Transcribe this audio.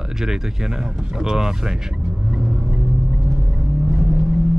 Direita aqui, né? Não, lá na frente.